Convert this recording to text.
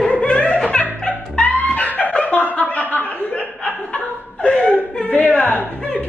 Beba.